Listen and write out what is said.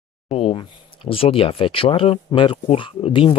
Zodia Fecioară, Mercur din